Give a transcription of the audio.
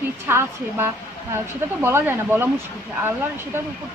ইচ্ছা আছে বা সেটা তো বলা যায় না, বলা মুশকিল। আল্লাহর সেটার উপর।